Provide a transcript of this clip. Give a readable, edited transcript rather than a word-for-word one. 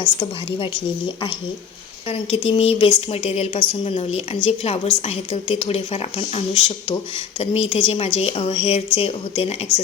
जास्त भारी वाटलेली आहे, कारण की ती मी वेस्ट मटेरियलपासून बनवली आणि जे फ्लावर्स आहेत तर ते थोडेफार आपण आणू शकतो. तर मी इथे जे माझे हेअरचे होते ना.